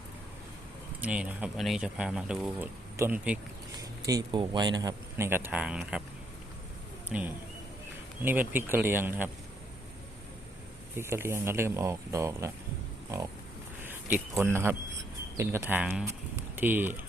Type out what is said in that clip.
นี่นะครับวันนี้จะพามาดูต้นพริก ที่ปลูกไว้นะครับ ในกระถางนะครับ นี่เป็นพริกกะเหรี่ยงนะครับ พริกกะเหรี่ยงก็เริ่มออกดอกแล้ว ออก ติดผลนะครับ เป็นกระถางที่